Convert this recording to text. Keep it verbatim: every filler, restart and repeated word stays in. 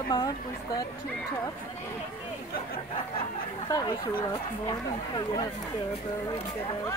Come on, was that too tough? That was a rough morning for you having to get up early and get out.